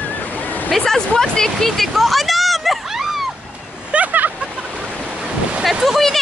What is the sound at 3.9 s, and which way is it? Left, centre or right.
Vehicle, right.